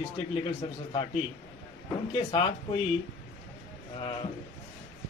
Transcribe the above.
District legal service authority, उनके साथ कोई।